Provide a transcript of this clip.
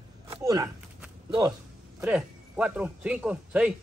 1, 2, 3, 4, 5, 6.